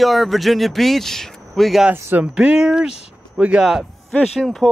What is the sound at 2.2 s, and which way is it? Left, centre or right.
Speech, centre.